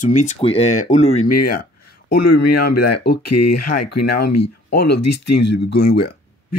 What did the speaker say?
To meet Olori Mariam. Olori Mariam will be like, okay, hi, Queen Naomi. All of these things will be going well.